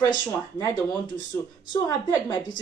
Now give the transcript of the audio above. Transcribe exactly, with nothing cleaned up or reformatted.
Fresh one na dem wan do so. So abeg, my beauty.